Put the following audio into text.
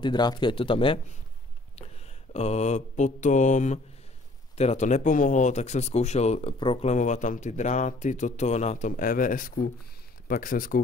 Ty drátky, ať to tam je. Potom teda to nepomohlo, tak jsem zkoušel proklemovat tam ty dráty, toto na tom EVS-ku, pak jsem zkoušel